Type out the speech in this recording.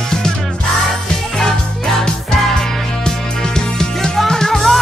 Keep on.